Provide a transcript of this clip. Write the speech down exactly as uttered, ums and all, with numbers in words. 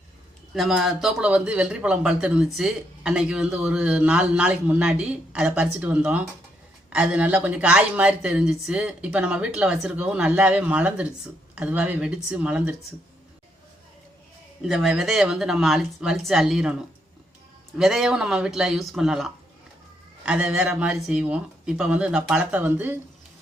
நம்ம தோப்பில் வந்து வெள்ளரி பழம் பழுத்து இருந்துச்சு. அன்னைக்கு வந்து ஒரு நாலு நாளைக்கு முன்னாடி அதை பறிச்சுட்டு வந்தோம். அது நல்லா கொஞ்சம் காய் மாதிரி தெரிஞ்சிச்சு. இப்போ நம்ம வீட்டில் வச்சுருக்கவும் நல்லாவே மலர்ந்துருச்சு. அதுவாகவே வெடித்து மலர்ந்துருச்சு. இந்த விதையை வந்து நம்ம அழிச்சு வலிச்சு அள்ளிடணும். விதையவும் நம்ம வீட்டில் யூஸ் பண்ணலாம். அதை வேறு மாதிரி செய்வோம். இப்போ வந்து இந்த பழத்தை வந்து.